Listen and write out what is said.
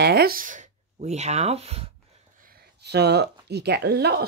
We have, so you get a lot of